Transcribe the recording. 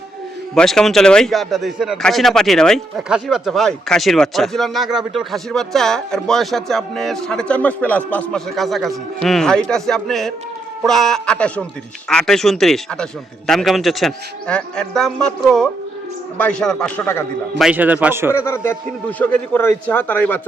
বয়স কেমন চলে ভাই? গাড্ডা দিয়েছেন আর। খাসি না পাঠিয়ে ভাই? খাসির বাচ্চা ভাই। খাসির বাচ্চা। অরিজিনাল নাগরা বিটল খাসির বাচ্চা। এর বয়স আছে আপনার 4.5 মাস প্লাস, 5 মাসের কাছাকাছি। হাইট আছে আপনার প্রায় 28-29। 28-29। 28-29। দাম কেমন চাচ্ছেন? এর দাম মাত্র 22,500 টাকা দিলাম। 22,500। শখ করে তারা 1.5 থেকে 200 কেজি করার ইচ্ছা হয়, তারা এই বাচ্চা।